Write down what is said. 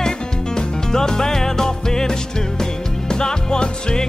The band all finished tuning, not one single.